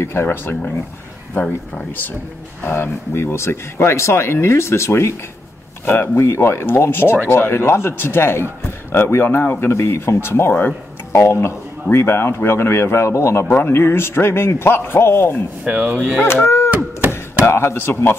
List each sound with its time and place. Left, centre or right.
0.0 s speech: left
1.4 s speech: left
2.6 s a man's voice: left
13.5 s a man's voice: left
15.6 s speech: centre
16.2 s honk: left
17.0 s a sound: right
17.5 s a man's voice: left